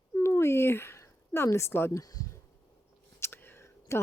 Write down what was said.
Ну і нам не складно.